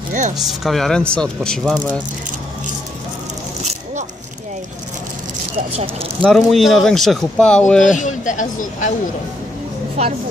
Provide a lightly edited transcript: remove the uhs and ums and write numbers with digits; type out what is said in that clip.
W kawiarence odpoczywamy. No, jej. Czekaj. Na Rumunii, na Węgrzech upały. Butoiul de aur. Farbu.